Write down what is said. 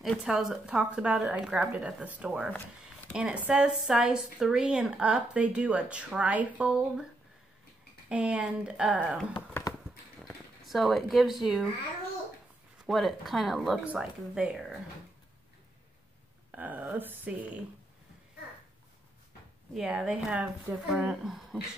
It talks about it. I grabbed it at the store. And it says size 3 and up, they do a trifold. And so it gives you what it kind of looks like there. Let's see. Yeah, they have different.